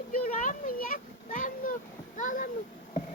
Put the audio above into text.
Джура мені, певно, дала.